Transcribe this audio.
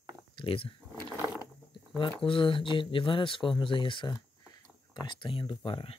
Beleza? Usa de várias formas aí essa castanha do Pará.